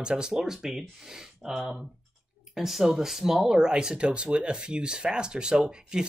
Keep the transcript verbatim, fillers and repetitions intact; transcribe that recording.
Have a slower speed. Um, and so the smaller isotopes would effuse faster. So if you